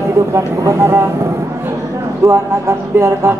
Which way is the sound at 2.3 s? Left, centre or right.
Right.